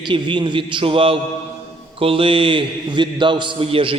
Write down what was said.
Які він відчував, коли віддав своє життя.